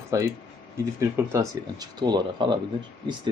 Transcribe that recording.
Tıklayıp gidip bir kırtasiyeden çıktı olarak alabilir.